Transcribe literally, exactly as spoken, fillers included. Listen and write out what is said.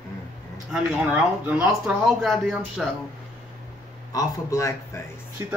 Mm-hmm. Honey, on her own, then lost her whole goddamn show. Off of blackface. She